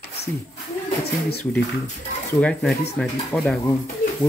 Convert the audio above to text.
Si wetin dis wi de du. So rayt naw, dis na di ɔda rum we